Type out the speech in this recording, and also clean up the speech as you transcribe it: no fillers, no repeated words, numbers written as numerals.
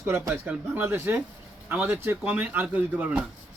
করা প্রাইস, কারণ বাংলাদেশে আমাদের চেয়ে কমে আর কেউ দিতে পারবে না।